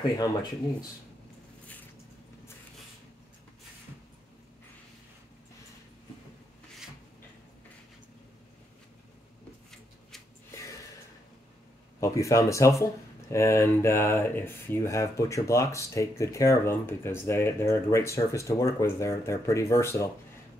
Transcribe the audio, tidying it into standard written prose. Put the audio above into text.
How much it needs. Hope you found this helpful, and if you have Butcherblocks, take good care of them because they're a great surface to work with. They're pretty versatile.